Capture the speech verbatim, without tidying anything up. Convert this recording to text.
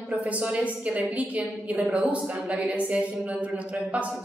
Profesores que repliquen y reproduzcan la violencia de género dentro de nuestros espacios.